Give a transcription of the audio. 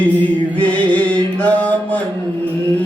నీవే నా.